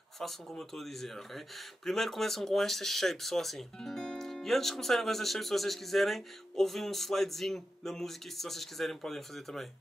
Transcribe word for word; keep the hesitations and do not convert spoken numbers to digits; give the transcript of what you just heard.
Façam como eu estou a dizer, ok? Primeiro começam com esta shape, só assim. E antes de começarem com esta shape, se vocês quiserem, ouvem um slidezinho na música e, se vocês quiserem, podem fazer também.